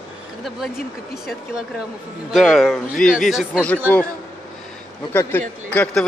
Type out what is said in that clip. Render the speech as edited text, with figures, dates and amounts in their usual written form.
Когда блондинка 50 килограммов убивает, да, весит мужиков. Ну как-то.